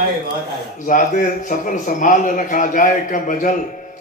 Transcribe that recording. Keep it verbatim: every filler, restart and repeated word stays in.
ज़ादे सफ़र संभाल रखा जाए कब अजल।